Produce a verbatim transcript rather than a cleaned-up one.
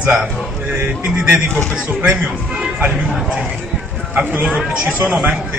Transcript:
Eh, quindi dedico questo premio agli ultimi, a coloro che ci sono ma anche